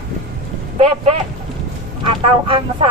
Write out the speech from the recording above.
Bebek atau angsa.